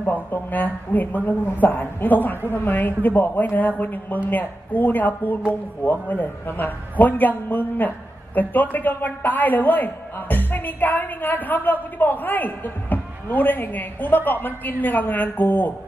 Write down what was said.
บอกตรงนะ กูเห็นมึงแล้วกูสงสาร มึงสงสารกูทำไม กูจะบอกไว้นะ คนอย่างมึงเนี่ย กูเนี่ยเอาปูนวงหัวมึงไว้เลย ทำไม คนอย่างมึงน่ะก็จนไปจนวันตายเลยเว้ย ไม่มีการไม่มีงานทำหรอกกูจะบอกให้ รู้ได้ยังไง กูมาเกาะมันกินเนี่ยกับงานกู